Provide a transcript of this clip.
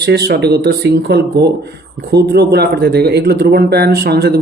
সঠিক উত্তর শৃঙ্খল ক্ষুদ্র গোলাকৃতি। এগুলো দ্রবণ প্যান সঞ্চয়।